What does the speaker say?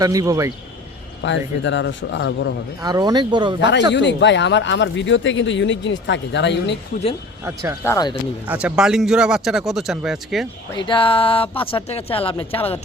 নিব ভাই। পায়ের ফেদার আরো আরো বড় হবে। আর অনেক বড় হবে। বাচ্চা তো। যারা ইউনিক ভাই, আমার আমার ভিডিওতে কিন্তু ইউনিক জিনিস থাকে, যারা ইউনিক খুঁজেন তারা এটা নেবেন। আচ্ছা, বার্লিং জোড়া বাচ্চাটা কত চান ভাই আজকে? এটা 5,000 টাকা চাইলে আপনি 4,000।